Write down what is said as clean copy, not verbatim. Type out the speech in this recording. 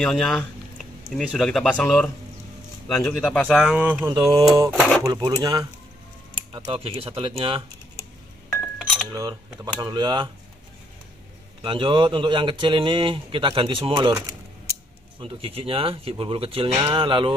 Mionnya ini sudah kita pasang lur. Lanjut kita pasang untuk gigi bulu-bulunya atau gigi satelitnya. Ini lur, kita pasang dulu ya. Lanjut untuk yang kecil ini kita ganti semua lur. Untuk giginya, gigi bulu-bulu kecilnya, lalu